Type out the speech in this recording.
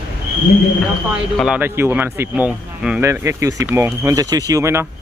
เดี๋ยวคอยดู ของเราได้คิวประมาณ 10 โมงได้คิว10 โมงมันจะชิวๆไหมเนาะ